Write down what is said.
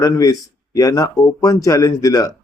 फडणवीस यांना open challenge दिलं.